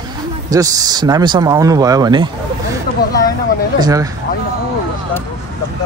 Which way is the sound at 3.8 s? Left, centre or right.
Centre.